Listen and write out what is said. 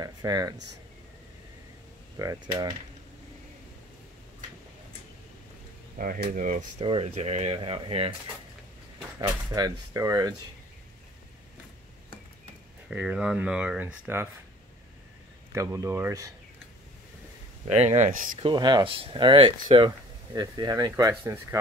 That fence. But oh, here's a little storage area out here. Outside storage for your lawnmower and stuff. Double doors. Very nice. Cool house. All right, so if you have any questions, call.